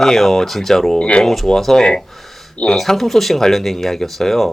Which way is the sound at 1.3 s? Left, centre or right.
Centre.